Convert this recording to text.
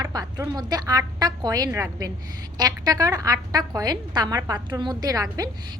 পাত্রর মধ্যে 8টা কয়েন রাখবেন। 1 টাকার 8টা কয়েন তামার পাত্রর মধ্যে রাখবেন।